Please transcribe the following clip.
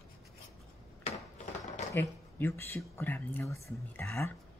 160g 넣었습니다.